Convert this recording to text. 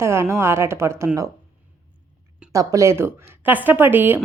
ఎంతగానో ఆరాటపడుతున్నావు. తప్పులేదు, కష్టపడి.